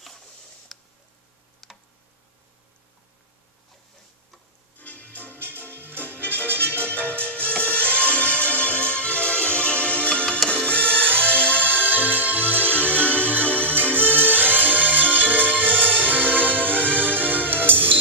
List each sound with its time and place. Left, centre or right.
0.7 s tick: centre
4.7 s music: left
5.8 s music: right
6.9 s music: left
10.9 s music: right
11.2 s music: left
11.7 s music: right